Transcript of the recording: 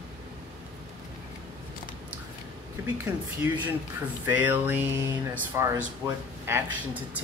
Could be confusion prevailing as far as what action to